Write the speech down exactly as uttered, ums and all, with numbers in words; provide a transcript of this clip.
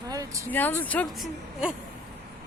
Yalnız çok.